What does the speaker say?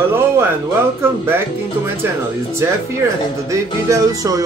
Hello and welcome back into my channel. It's Jeff here, and in today's video I will show you